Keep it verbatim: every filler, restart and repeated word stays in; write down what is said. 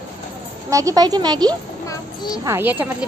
Maggi पाहिजे? Maggi? हां, याच्यामधली.